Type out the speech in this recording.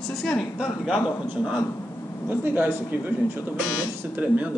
Vocês querem? Tá ligado ao ar-condicionado? Vou desligar isso aqui, viu, gente? Eu tô vendo gente se tremendo.